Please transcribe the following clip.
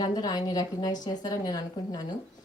అందరూ ఆయన్ని రికగ్నైజ్ చేస్తారని నేను అనుకుంటున్నాను.